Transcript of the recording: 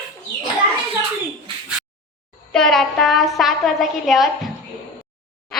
तर आता 7 वाजा केल्यात.